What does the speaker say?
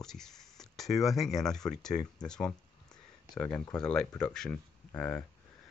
1942, I think. Yeah, 1942, this one. So again, quite a late production.